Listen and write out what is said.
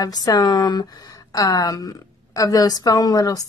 Some of those foam little